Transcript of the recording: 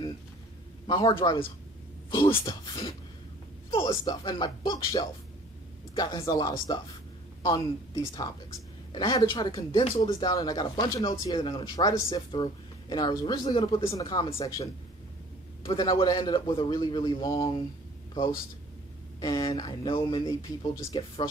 My hard drive is full of stuff. Full of stuff. And my bookshelf has a lot of stuff on these topics. And I had to try to condense all this down, and I got a bunch of notes here that I'm going to try to sift through. And I was originally going to put this in the comment section, but then I would have ended up with a really, really long post. And I know many people just get frustrated.